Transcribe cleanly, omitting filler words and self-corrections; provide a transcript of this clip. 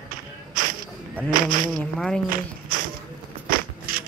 बंदे मिलेंगे मारेंगे।